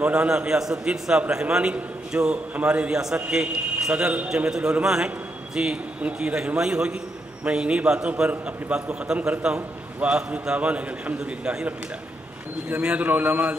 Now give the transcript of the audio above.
मौलाना ग़ियासुद्दीन साहब रहमानी जो हमारे रियासत के सदर जमीयतुल उलमा हैं जी, उनकी रहनुमाई होगी। मैं इन्हीं बातों पर अपनी बात को ख़त्म करता हूँ। व आखिर दावाना अल्हम्दुलिल्लाहि रब्बिल आलमीन। जमीयतुल उलमा।